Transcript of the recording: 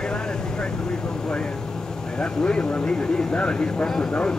As he tries to weasel his way in. And that's weaseling. He's done it. He's poked his nose.